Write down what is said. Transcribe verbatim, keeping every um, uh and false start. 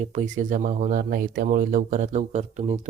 पैसे जमा होणार नाही. त्यामुळे लवकरात लवकर तुम्ही.